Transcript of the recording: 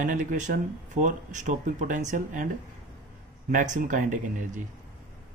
Final equation for stopping potential and maximum kinetic energy.